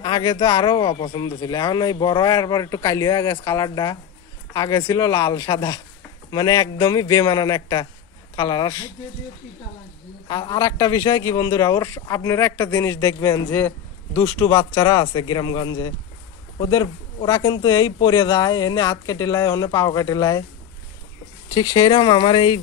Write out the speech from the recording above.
আগে তো আরো অপছন্দ ছিল, এখন ওই বড় হওয়ার পর একটু কালি হয়ে গেছে কালারটা। আগে ছিল লাল সাদা, মানে একদমই বেমানান একটা কালার। আর একটা বিষয় কি বন্ধুরা, ওর আপনারা একটা জিনিস দেখবেন যে দুষ্টু বাচ্চারা আছে গ্রামগঞ্জে, ওরা কিন্তু এই পড়ে যায়, এনে হাত কেটে লাই, ওনে পাও কেটে লাই। ঠিক সেইরকম আমার এই।